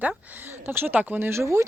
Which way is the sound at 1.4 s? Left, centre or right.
Right.